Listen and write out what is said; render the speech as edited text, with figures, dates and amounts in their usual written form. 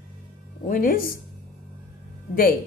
Wednesday.